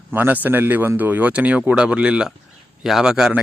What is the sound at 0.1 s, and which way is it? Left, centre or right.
Speech, right.